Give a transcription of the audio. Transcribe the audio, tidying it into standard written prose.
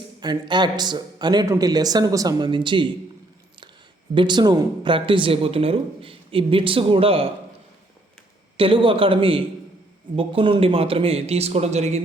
And acts అనేటువంటి లెసన్కు సంబంధించి బిట్స్ను practice చేయబోతున్నారు. ఈ బిట్స్ కూడా తెలుగు అకాడమీ బుక్ నుండి మాత్రమే తీసుకోవడం జరిగింది.